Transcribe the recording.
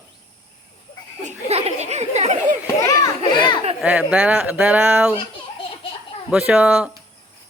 দাঁড়াও, বসো।